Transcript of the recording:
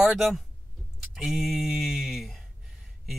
E.